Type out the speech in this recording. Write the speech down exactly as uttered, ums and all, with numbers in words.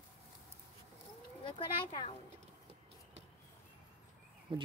Look what I found.